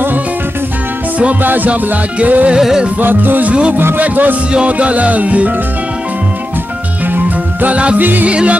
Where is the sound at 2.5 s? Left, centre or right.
Centre.